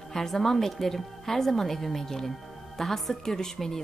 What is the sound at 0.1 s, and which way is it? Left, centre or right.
A woman's voice, centre.